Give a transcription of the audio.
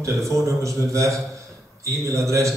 Telefoonnummers bint weg, e-mailadressen.